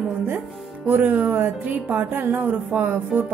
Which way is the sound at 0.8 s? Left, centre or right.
Right.